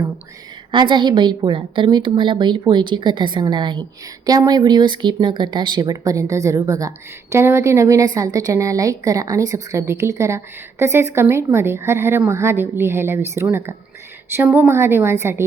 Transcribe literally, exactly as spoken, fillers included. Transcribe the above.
आज आहे बैलपोळा, तर मी तुम्हाला बैलपोळीची कथा सांगणार आहे. त्यामुळे व्हिडिओ स्किप न करता शेवटपर्यंत जरूर बघा. चॅनलवरती नवीन असाल तर चॅनल लाईक करा आणि सबस्क्राईब देखील करा. तसेच कमेंटमध्ये हर हर महादेव लिहायला विसरू नका. शंभू महादेवांसाठी.